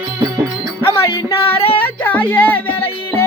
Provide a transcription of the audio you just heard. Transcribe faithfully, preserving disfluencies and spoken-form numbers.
அம்மா இன்னாரே தாயே வேலையிலே.